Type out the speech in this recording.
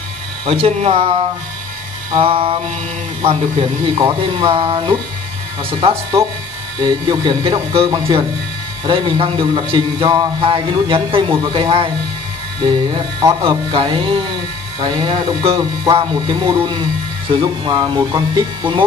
Ở trên bàn điều khiển thì có thêm nút Start Stop để điều khiển cái động cơ băng chuyền. Ở đây mình đang được lập trình cho hai cái nút nhấn cây 1 và cây 2 để on off cái động cơ qua một cái module sử dụng một con tip 41.